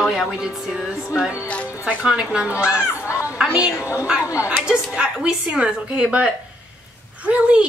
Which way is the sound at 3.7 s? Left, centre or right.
Left.